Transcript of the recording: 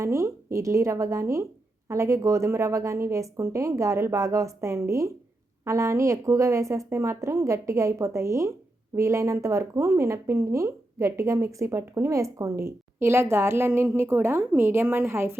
కానీ ఇడ్లీ రవ్వ కానీ అలాగే గోధుమ రవ్వ కానీ వేసుకుంటే గారెలు బాగా వస్తాయండి. అలా అని ఎక్కువగా వేసేస్తే మాత్రం గట్టిగా అయిపోతాయి. వీలైనంత వరకు మినప్పిండిని గట్టిగా మిక్సీ పట్టుకుని వేసుకోండి. ఇలా గారెలన్నింటినీ కూడా medium and high.